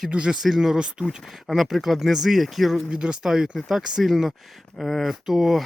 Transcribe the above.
Дуже сильно ростуть, а, наприклад, низи, які відростають не так сильно, то